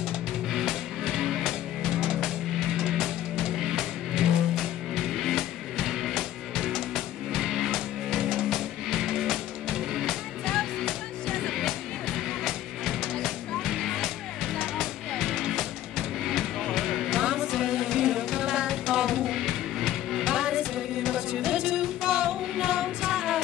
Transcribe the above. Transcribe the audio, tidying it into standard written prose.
Mama said if you don't come back home, body's making but you've been too far, no time.